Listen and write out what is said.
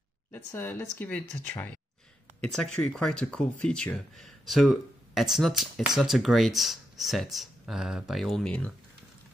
Let's give it a try. It's actually quite a cool feature. So it's not a great set by all means.